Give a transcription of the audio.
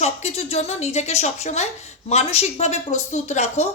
সব কিছুর জন্য নিজেকে সবসময় মানসিকভাবে প্রস্তুত রাখো।